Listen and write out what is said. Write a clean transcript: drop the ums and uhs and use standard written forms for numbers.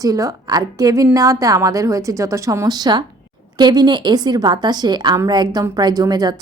ছিল। আর কেবিন নেওয়াতে আমাদের হয়েছে যত সমস্যা, কেবিনে এসির বাতাসে আমরা একদম প্রায় জমে যাচ্ছি।